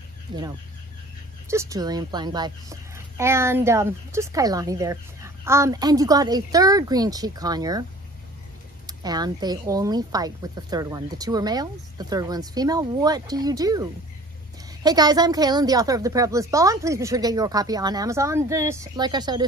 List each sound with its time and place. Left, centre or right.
0.3 s a woman's voice: centre
1.5 s a woman's voice: centre
8.8 s a woman's voice: centre